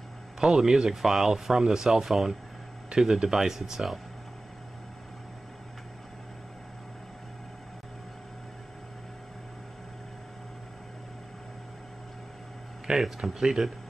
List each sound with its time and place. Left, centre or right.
0.4 s speech: right
1.0 s speech: centre
12.9 s speech: centre